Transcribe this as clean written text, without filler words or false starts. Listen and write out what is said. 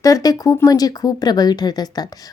तर ते खूप म्हणजे खूप प्रभावी ठरत असतात.